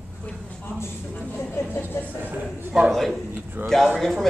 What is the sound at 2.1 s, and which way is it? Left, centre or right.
Speech, right.